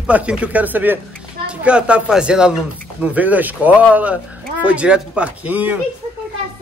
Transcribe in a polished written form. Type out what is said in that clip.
Parquinho que eu quero saber o que ela tá fazendo. Ela não veio da escola, foi direto pro parquinho.